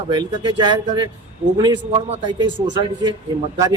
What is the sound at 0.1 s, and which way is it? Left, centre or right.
A man's voice, centre.